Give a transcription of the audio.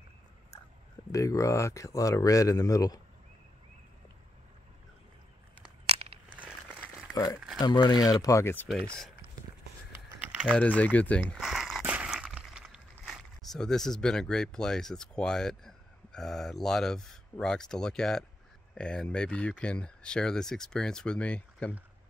Big rock, a lot of red in the middle. All right, I'm running out of pocket space. That is a good thing. So this has been a great place. It's quiet, a lot of rocks to look at, and maybe you can share this experience with me. Come.